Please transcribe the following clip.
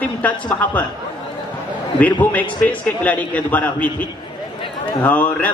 Touch वहां पर वीरभूमि express के खिलाड़ी के द्वारा हुई थी और।